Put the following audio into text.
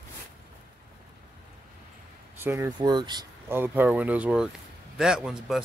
Sunroof works. All the power windows work. That one's busted.